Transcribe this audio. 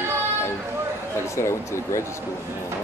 Like I said, I went to the graduate school in Illinois.